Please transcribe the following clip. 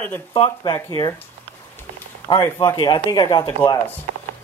Than fuck back here. Alright, fuck it. I think I got the glass.